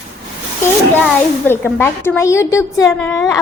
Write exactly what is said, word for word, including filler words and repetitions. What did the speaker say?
Hey guys, welcome back to my YouTube channel.